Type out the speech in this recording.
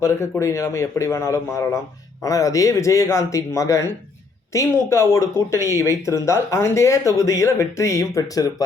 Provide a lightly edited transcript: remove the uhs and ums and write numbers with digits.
இப்போ இருக்கக்கூடிய நிலைமை எப்படி வேணாலும் மாறலாம். ஆனால் அதே விஜயகாந்தின் மகன் திமுகவோடு கூட்டணியை வைத்திருந்தால் அதே தொகுதியில் வெற்றியையும் பெற்றிருப்பார்.